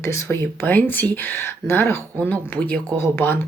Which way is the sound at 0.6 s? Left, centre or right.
Left.